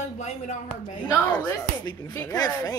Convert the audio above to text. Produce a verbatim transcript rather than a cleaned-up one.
Blame it on her baby. No, listen. Sleeping because.